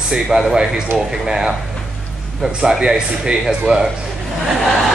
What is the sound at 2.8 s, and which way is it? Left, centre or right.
Speech, centre.